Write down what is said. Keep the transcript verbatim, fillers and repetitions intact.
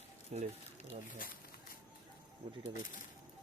লে, এবার ধর। বটিটা দেখি।